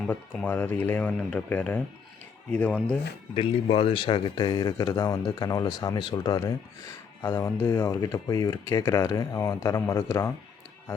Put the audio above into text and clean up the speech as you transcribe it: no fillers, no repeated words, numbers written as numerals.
சம்பத்குமாரர் இளையவன் என்ற பேர். இதை வந்து டெல்லி பாதுஷா கிட்ட இருக்கிறதா வந்து கனவுல சாமி சொல்கிறாரு. அதை வந்து அவர்கிட்ட போய் இவர் கேட்குறாரு. அவன் தர மறுக்கிறான்.